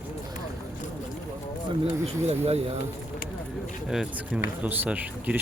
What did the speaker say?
Evet kıymetli dostlar, giriş.